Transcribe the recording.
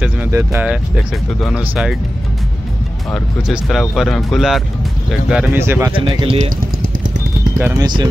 में देता है, देख सकते हो दोनों साइड। और कुछ इस तरह ऊपर में कूलर, गर्मी से बचने के लिए, गर्मी से।